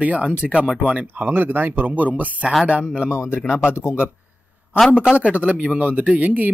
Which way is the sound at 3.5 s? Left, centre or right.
Left.